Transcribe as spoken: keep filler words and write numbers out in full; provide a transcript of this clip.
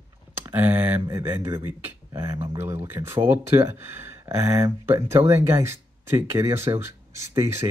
um, at the end of the week. Um, I'm really looking forward to it. Um, but until then, guys, take care of yourselves, stay safe.